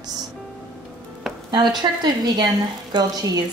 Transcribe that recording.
Now the trick to vegan grilled cheese